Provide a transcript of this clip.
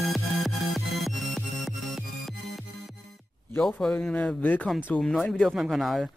Yo Freunde, willkommen zum neuen Video auf meinem Kanal.